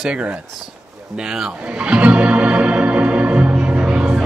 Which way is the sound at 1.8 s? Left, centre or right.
Right.